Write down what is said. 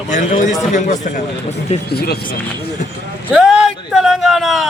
Jai Telangana.